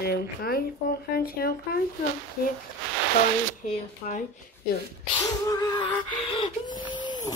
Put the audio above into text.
2, 5, 4, 5, 2, 5, 2, 5, 2, 5, 2.